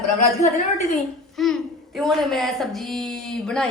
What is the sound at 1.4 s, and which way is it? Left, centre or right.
A woman's voice, centre.